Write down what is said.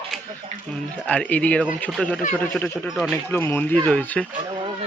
আর এইদিকে এরকম ছোট ছোট ছোট ছোট ছোট ছোট অনেকগুলো মন্দির রয়েছে।